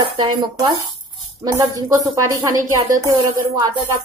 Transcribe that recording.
लगता है मुखवास, मतलब जिनको सुपारी खाने की आदत है और अगर वो आदत आप।